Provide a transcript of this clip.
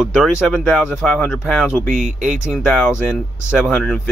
37,500 pounds will be 18,750.